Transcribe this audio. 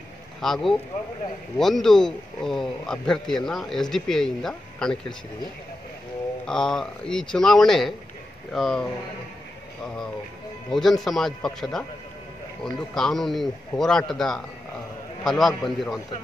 ಹಾಗೂ ಒಂದು ಅಭ್ಯರ್ಥಿಯನ್ನು SDPIಯಿಂದ ಕಣಕ್ಕಿಳಿಸಿದ್ದೀವಿ. ಈ ಚುನಾವಣೆ ಬಹುಜನ್ ಸಮಾಜ ಪಕ್ಷದ ಒಂದು ಕಾನೂನು ಹೋರಾಟದ ಫಲವಾಗಿ ಬಂದಿರುವಂಥದ್ದು.